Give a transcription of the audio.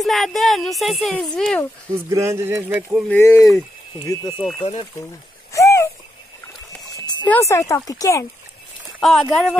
Nadando, não sei se vocês viram. Os grandes a gente vai comer. O Vitor tá soltando é tudo. Viu soltar o pequeno? Ó, agora eu vou.